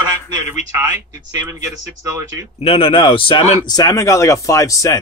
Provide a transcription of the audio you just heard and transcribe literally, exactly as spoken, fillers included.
What happened there? Did we tie? Did Salmon get a six dollar too? No, no, no. Salmon, Salmon got like a five cent.